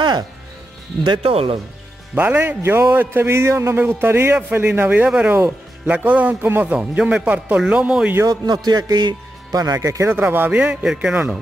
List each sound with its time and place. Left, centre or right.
1.0 s speech: right
2.1 s a man's voice: right
8.3 s a man's voice: right
10.1 s speech: right; by 11.1 s centre